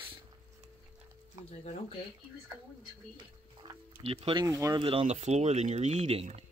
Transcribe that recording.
I was like, I don't care. He was going to leave. You're putting more of it on the floor than you're eating.